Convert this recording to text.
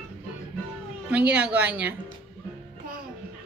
Anong ginagawa niya?